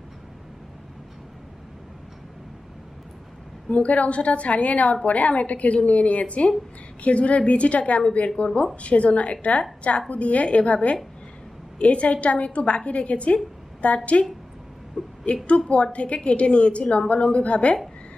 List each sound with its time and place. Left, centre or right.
3.6 s a woman's voice: left
15.0 s a woman's voice: centre
15.8 s a woman's voice: left